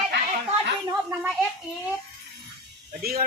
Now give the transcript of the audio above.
ก้อนกินหบนำมาเอฟอีก สวัสดีครับ